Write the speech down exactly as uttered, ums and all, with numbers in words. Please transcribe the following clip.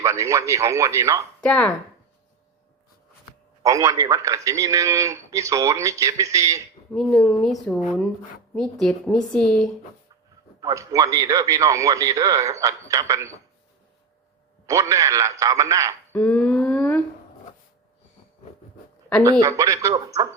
วันนี้งวดนี้ของงวดนี้เนาะ จ้า ของงวดนี้มันก็สิมีหนึ่งมีศูนย์มีเจ็ดมีสี่ มีหนึ่งมีศูนย์มีเจ็ดมีสี่ งวดงวดนี้เด้อพี่น้องงวดนี้เด้ออาจจะเป็นวนแน่ละสาวมันหน้า อืม อันนี้ มันบ่ได้เพิ่มมัน